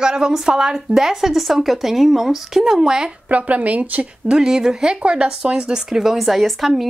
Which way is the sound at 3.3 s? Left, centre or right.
Right.